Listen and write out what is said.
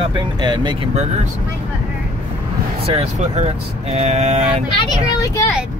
Shopping and making burgers. My foot hurts. Sarah's foot hurts, and I did really good.